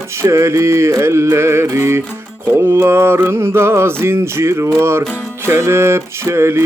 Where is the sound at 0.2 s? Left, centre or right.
Right.